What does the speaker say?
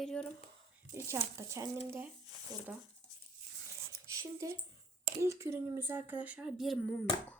Veriyorum. Bir kağıt da kendimde burada. Şimdi ilk ürünümüz arkadaşlar bir mumluk.